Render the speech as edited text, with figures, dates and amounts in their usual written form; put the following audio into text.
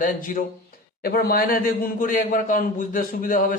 Than 0। এরপর minus দিয়ে গুণ করি একবার, কারণ বুঝতে সুবিধা হবে।